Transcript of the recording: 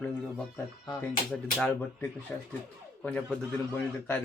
आपले व्हिडिओ बघतात, त्यांच्यासाठी डाळ भट्टे कसे असते, कोणत्या पद्धतीने बनवते, काय.